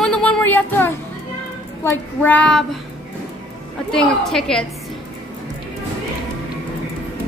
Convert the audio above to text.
The one where you have to, like, grab a thing of tickets.